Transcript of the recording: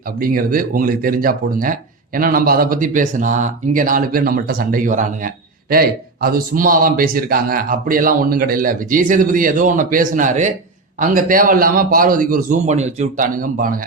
அப்படிங்கிறது உங்களுக்கு தெரிஞ்சா போடுங்க. ஏன்னா நம்ம அதை பற்றி பேசுனா இங்கே 4 பேர் நம்மள்ட்ட சண்டைக்கு வரானுங்க. டேய் அது சும்மா தான் பேசியிருக்காங்க, அப்படியெல்லாம் ஒன்றும் கிடையாது, விஜய் சேதுபதி ஏதோ ஒன்று பேசினாரு, அங்கே தேவையில்லாமல் பார்வதிக்கு ஒரு ஜூம் பண்ணி வச்சு விட்டானுங்க பானுங்க.